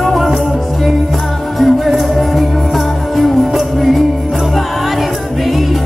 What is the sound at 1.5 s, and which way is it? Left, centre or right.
Music, centre.